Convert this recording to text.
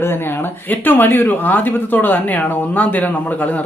തന്നെയാണ്. ഏറ്റവും വലിയൊരു ആധിപത്യത്തോടെ തന്നെയാണ് ഒന്നാം ദിനം നമ്മൾ കളി.